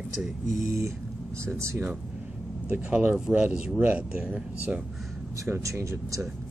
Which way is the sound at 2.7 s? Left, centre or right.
Centre.